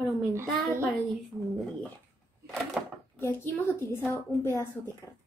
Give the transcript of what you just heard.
Para aumentar, para disminuir. Y aquí hemos utilizado un pedazo de cartón.